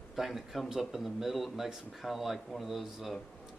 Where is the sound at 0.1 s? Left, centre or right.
Centre.